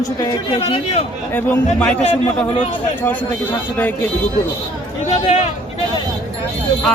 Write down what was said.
300 টাকা কেজি এবং মাইকা সুরমাটা হলো 600 থেকে 700 টাকা কেজি।